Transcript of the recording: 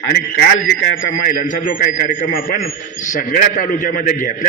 आणि काल जे काय आता महिलांचा जो काही कार्यक्रम आपण सगळ्या तालुक्यामध्ये घेतला.